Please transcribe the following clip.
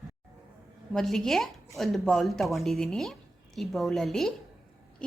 ಮೊದಲಿಗೆ ಒಂದು ಬೌಲ್ ತೊಗೊಂಡಿದ್ದೀನಿ. ಈ ಬೌಲಲ್ಲಿ